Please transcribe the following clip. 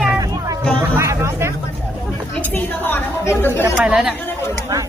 FC ตลอดนะ จะไปแล้วเนี่ย